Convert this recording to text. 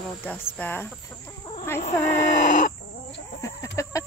Little dust bath. Hi, Fern.